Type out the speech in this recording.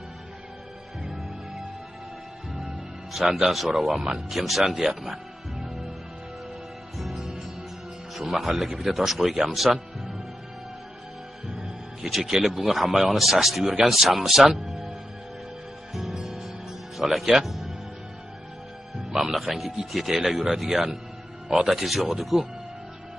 Sandan so'rayapman, kimsan deyapman. Shu mahallaga bitta tosh qo'yganmisan? Kecha kelib bugun hamma yoqni sasitib yurgan sanmisan? Sol aka, mana bunaqangi it yetaklab yuradigan odatingiz yo'q edi-ku.